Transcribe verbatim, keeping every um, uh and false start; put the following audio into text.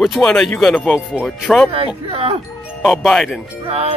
Which one are you going to vote for, Trump or Biden?